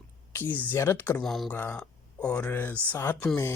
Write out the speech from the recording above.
की ज़ियारत करवाऊँगा और साथ में।